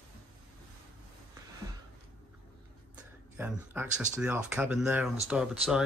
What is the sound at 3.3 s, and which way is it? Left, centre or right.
Speech, centre.